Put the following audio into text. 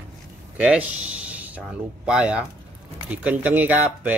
Guys, jangan lupa ya, dikencengi kabeh.